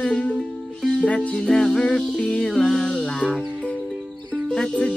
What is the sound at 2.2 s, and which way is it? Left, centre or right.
Music, left.